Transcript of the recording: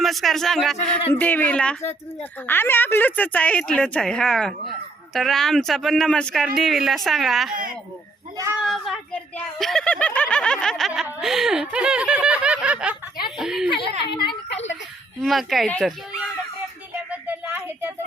नमस्कार सांगा देवीला. आम्ही आपलंच आहे, इथलंच आहे. हा, तर आमचा पण नमस्कार देवीला सांगा. मग काय तर. एवढं प्रेम दिल्याबद्दल आहे त्यात.